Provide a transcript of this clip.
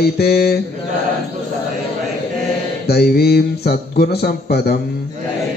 దైవీం సద్గుణ సంపదం.